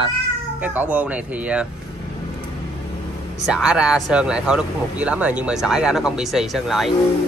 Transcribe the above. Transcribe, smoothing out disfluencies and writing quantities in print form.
Cái cổ bô này thì xả ra sơn lại thôi nó cũng mục dữ lắm rồi, nhưng mà xả ra nó không bị xì sơn lại.